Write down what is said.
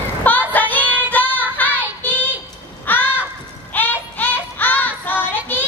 ポスト入場はい POSSO それ。